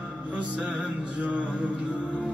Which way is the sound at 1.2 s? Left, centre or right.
Right.